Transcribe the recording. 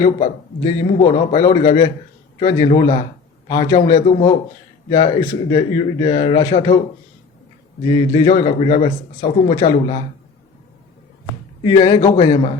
လေယာဉ်မှူးပေါ့နော် pilot တွေကပဲကျွမ်းကျင်လို့လားဘာကြောင့်လဲသို့မဟုတ်ရုရှားထုတ်ဒီလေကြောင်းရကာကွယ်တွေကပဲစောက်ထုံးမချလို့လားအီရန်ရဲ့ခေါင်းကန်ရမှာ။